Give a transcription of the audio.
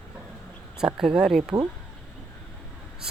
చక్కగా రేపు.